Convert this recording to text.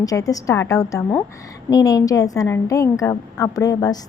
నుంచి అయితే స్టార్ట్ అవుతాము. నేనేం చేశానంటే ఇంకా అప్పుడే బస్.